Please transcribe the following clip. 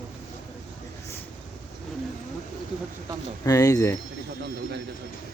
হ্যাঁ, এই যে।